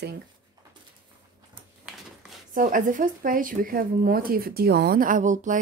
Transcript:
So at the first page we have motif Dion. I will play.